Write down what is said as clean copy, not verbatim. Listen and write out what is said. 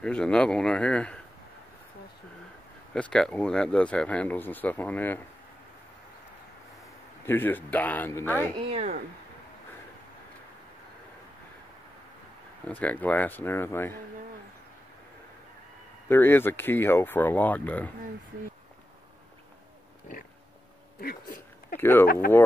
Here's another one right here. That's got, oh, that does have handles and stuff on it. You're just dying to know. I am. That's got glass and everything. I know. There is a keyhole for a lock, though. I see. Good Lord.